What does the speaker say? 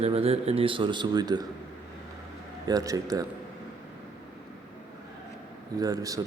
Elemenin en iyi sorusu buydu. Gerçekten. Güzel bir soru.